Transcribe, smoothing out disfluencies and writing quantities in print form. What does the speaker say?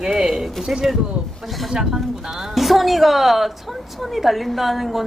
그 쇠질도 바짝바짝 하는구나. 이선희가 천천히 달린다는 건.